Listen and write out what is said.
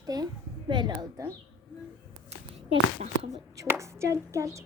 İşte böyle oldu. Gerçekten hava çok sıcak gerçekten.